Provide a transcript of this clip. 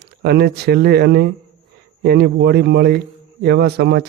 અને છેલ્લે અને એની બોડી મળી એવા સમાચાર.